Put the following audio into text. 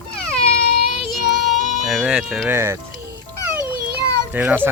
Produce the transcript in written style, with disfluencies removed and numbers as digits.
Evet. Devran sen.